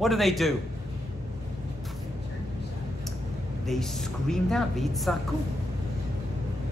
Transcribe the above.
What do they do? They screamed out, V'yitzaku.